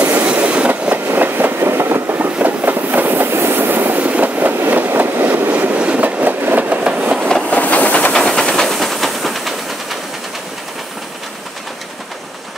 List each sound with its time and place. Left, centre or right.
0.0 s train: right
0.9 s train: right
1.6 s train: right
2.3 s train: right
4.0 s train: right
7.4 s train: left
8.1 s steam: centre